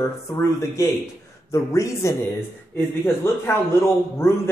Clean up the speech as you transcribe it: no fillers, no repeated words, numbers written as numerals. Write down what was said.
Through the gate. The reason is because look how little room